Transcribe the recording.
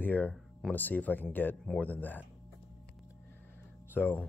Here, I'm going to see if I can get more than that. So